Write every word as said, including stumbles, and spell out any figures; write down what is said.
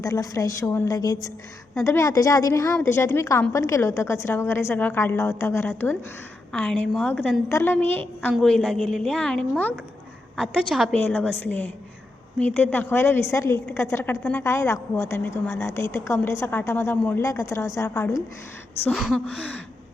नंतरला fresh होऊन लगेच नंतर मी त्याच्या आधी मी हां त्याच्या आधी मी काम पण केलं होतं, कचरा वगैरे सगळा काढला होता घरातून. आणि मग नंतरला मी आंघोळीला गेलेली आहे आणि मग आता चहा प्यायला बसली आहे. मी ते दाखवायला विसरली, ते कचरा काढताना काय दाखवू आता मी तुम्हाला. आता इथे कमरेचा काटा माझा मोडला आहे कचरा वचरा काढून. सो.